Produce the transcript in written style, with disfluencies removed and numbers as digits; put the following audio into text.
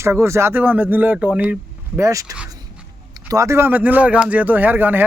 করছি। Atif Ahmed Niloy Tony best. তো আতিফ আহমেদ নিলয়ের গান যেহেতু হের গান।